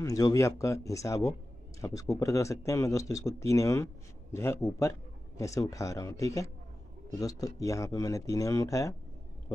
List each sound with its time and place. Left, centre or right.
0.0 s speech: centre